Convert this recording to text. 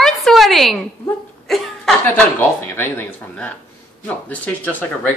Sweating. I just got done golfing. If anything, it's from that. No, this tastes just like a regular.